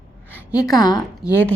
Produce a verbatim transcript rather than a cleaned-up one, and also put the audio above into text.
ఇక ఏది.